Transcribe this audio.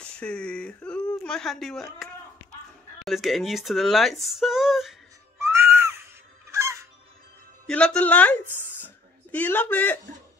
Two. Ooh, my handiwork. Is getting used to the lights. You love the lights? You love it?